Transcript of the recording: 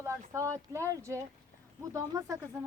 Saatlerce bu damla sakızını.